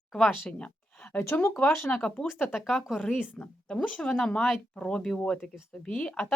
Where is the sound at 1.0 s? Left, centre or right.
Left.